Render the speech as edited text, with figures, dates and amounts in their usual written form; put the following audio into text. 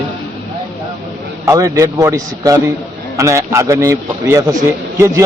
હવે dead body સ્વીકારી અને આગળની પ્રક્રિયા થશે કે જે.